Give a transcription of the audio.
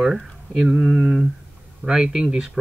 In writing this